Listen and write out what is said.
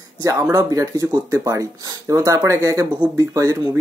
যে আমরাও বিরাট কিছু করতে পারি। এবং তারপর একে একে বহু big budget movie.